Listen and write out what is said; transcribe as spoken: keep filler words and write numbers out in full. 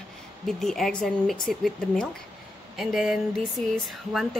Beat the eggs and mix it with the milk. And then this is one.